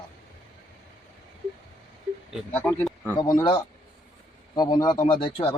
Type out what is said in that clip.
এখন কিন্তু তো বন্ধুরা তোমরা দেখছো এখন।